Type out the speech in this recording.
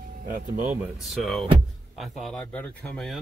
At the moment. So I thought I better come in.